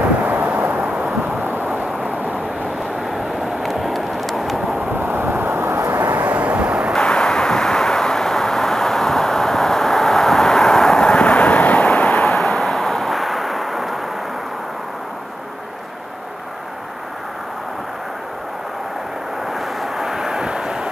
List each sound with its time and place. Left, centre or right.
0.0 s vehicle: right
1.3 s a sound: right
3.1 s vehicle: centre
4.9 s vehicle: right
5.9 s vehicle: right
7.0 s vehicle: centre
12.2 s a sound: centre
19.8 s vehicle: centre